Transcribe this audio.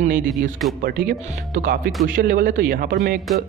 नहीं दी थी उसके ऊपर, ठीक है। तो काफ़ी क्रूशियल लेवल है। तो यहाँ पर मैं एक